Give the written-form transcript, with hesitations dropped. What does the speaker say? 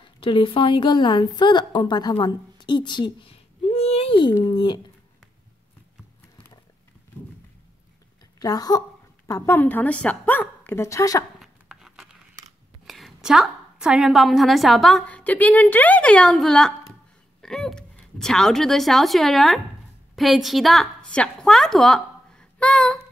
这里放一个蓝色的，我们把它往一起捏一捏，然后把棒棒糖的小棒给它插上。瞧，穿上棒棒糖的小棒就变成这个样子了。乔治的小雪人，佩奇的小花朵。那。